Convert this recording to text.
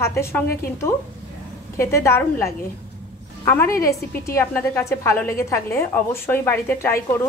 ভাতের সঙ্গে কিন্তু খেতে দারুণ লাগে। আমার এই রেসিপিটি আপনাদের কাছে ভালো লেগে থাকলে অবশ্যই বাড়িতে ট্রাই করুন।